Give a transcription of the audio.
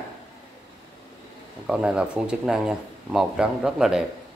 Con này là full chức năng nha, màu trắng rất là đẹp.